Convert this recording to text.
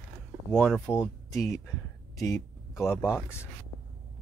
Wonderful, deep, deep glove box.